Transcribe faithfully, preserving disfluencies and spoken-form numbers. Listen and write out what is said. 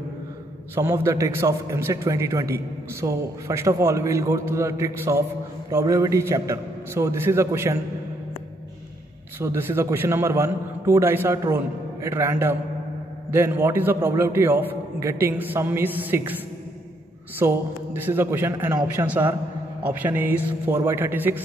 Some of the tricks of EAMCET twenty twenty. So first of all, we will go to the tricks of probability chapter. So this is the question. So this is the question number one. Two dice are thrown at random. Then what is the probability of getting sum is six? So this is the question, and options are, option A is four by thirty-six,